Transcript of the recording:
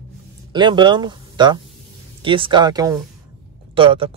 Lembrando, tá? Que esse carro aqui é um Toyota.